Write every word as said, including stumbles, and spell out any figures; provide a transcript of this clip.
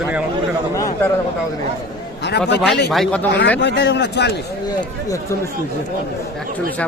কত ভাই? ভাই কত বললেন? চুয়াল্লিশ। একচল্লিশ। একচল্লিশ।